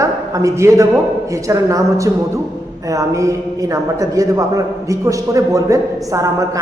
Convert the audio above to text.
আমি দিয়ে দেবো। এইচআরের নাম হচ্ছে মধু। আমি এই নাম্বারটা দিয়ে দেবো, আপনারা রিকোয়েস্ট করে বলবেন স্যার আমার।